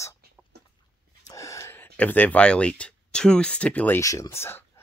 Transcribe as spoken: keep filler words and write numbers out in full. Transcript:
If they violate two stipulations.